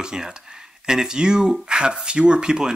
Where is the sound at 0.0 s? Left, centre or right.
Centre.